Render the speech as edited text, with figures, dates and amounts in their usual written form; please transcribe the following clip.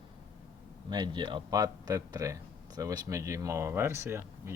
MediaPad T3. Це 8-дюймова версія.